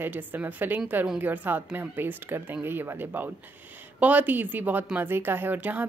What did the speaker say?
है जिससे मैं फिलिंग करूँगी और साथ में हम पेस्ट कर देंगे ये वाले बाउल। बहुत ही ईजी, बहुत मज़े का है और जहाँ।